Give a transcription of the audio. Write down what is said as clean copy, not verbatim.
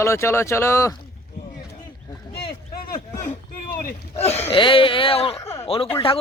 চলো চলো চলো। এই অনুকূল ঠাকুর।